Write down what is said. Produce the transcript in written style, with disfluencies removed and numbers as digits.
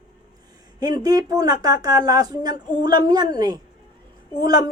Hindi po nakakalason yan. Ulam yan eh. Ulam.